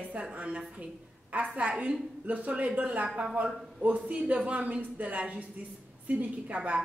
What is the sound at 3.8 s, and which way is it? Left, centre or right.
Speech, right.